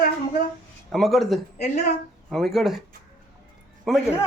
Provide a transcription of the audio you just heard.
അമ്മക്കെടുത്ത്, അമ്മയ്ക്കോട്, അമ്മയ്ക്കോട്.